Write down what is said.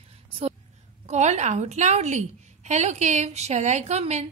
So called out loudly, "Hello cave, shall I come in?"